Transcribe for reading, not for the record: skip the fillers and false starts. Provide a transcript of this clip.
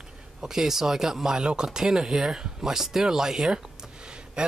Okay, so I got my little container here, my Sterilite here, and